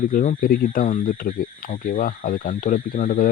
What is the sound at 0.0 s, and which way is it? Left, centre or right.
Speech, left.